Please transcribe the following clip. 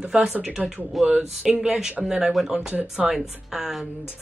The first subject I taught was English, and then I went on to science and